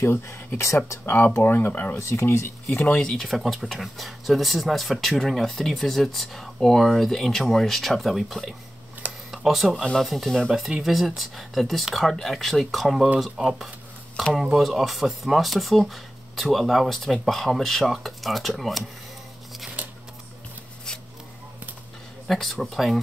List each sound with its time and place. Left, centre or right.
0.0 s speech: left
1.0 s speech: left
2.0 s speech: left
2.9 s speech: centre
3.3 s speech: centre
22.3 s speech: centre